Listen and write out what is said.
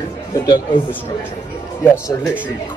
But don't overstructure. Yeah, so literally.